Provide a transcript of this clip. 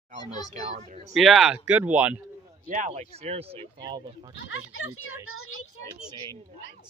On those calendars. Yeah, good one. Yeah, like seriously, with all the fucking pictures you take, insane ones.